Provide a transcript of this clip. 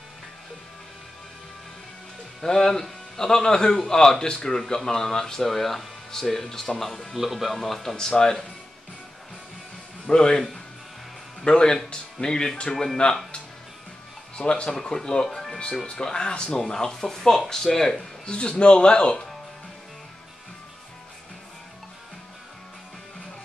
I don't know who... Oh, Diskerud got man of the match. There we are. See it just on that little bit on the left-hand side. Brilliant. Brilliant. Needed to win that. So let's have a quick look. Let's see what's going on. Arsenal now, for fuck's sake. There's just no let up.